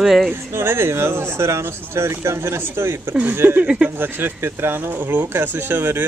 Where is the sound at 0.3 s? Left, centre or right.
Right.